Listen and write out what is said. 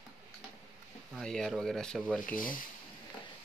IR वगैरह सब working है।